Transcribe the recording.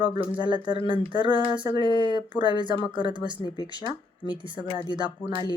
Problem झाला तर नंतर सगळे पुरावे जमा करत बसण्यापेक्षा मी ती सगळं आधी दाखवून आली.